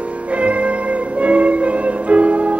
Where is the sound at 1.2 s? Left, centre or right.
Right.